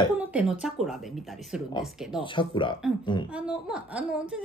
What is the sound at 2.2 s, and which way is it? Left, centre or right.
Speech, centre.